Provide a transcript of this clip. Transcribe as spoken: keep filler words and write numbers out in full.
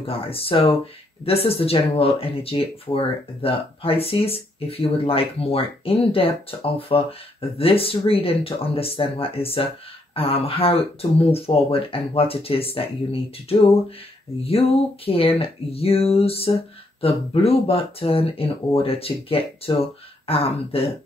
Guys. So this is the general energy for the Pisces. If you would like more in-depth of uh, this reading to understand what is uh, um, how to move forward and what it is that you need to do, you can use the blue button in order to get to um, the